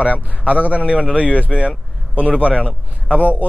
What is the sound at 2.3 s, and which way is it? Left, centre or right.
Speech, left.